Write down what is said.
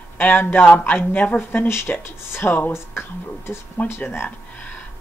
And I never finished it, so I was kind of disappointed in that.